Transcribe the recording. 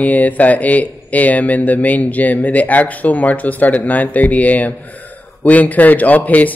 20th at 8 a.m. in the main gym. The actual march will start at 9:30 a.m. We encourage all